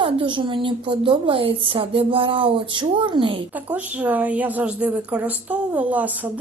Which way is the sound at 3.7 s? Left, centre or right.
Centre.